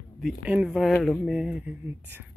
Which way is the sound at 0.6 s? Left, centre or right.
Centre.